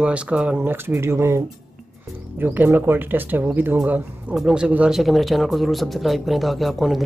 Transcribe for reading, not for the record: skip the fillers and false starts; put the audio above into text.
इसका next video में जो camera quality test है वो भी दूंगा। आप लोगों से गुजारिश है कि मेरे चैनल को ज़रूर सब्सक्राइब करें ताकि आपको।